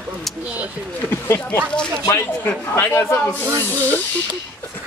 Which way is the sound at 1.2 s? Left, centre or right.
Left.